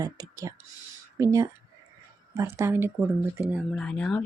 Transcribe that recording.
ശ്രദ്ധിക്കുക. പിന്നെ ഭർത്താവിന്റെ കുടുംബത്തിൽ നമ്മൾ.